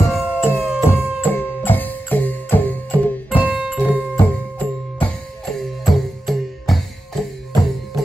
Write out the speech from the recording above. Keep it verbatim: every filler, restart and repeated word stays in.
(no speech)